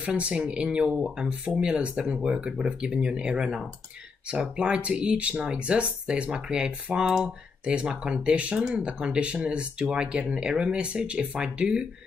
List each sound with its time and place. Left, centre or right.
0.0 s speech: centre